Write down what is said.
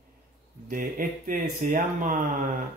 De este se llama.